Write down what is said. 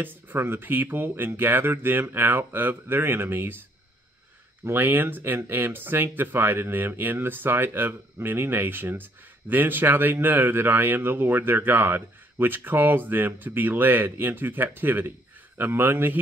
From the people and gathered them out of their enemies' lands, and am sanctified in them in the sight of many nations. Then shall they know that I am the Lord their God, which caused them to be led into captivity among the